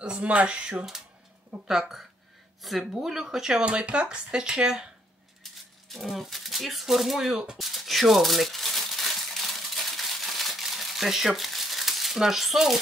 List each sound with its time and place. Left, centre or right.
0.0 s speech: centre
5.9 s speech: centre
9.8 s crumpling: centre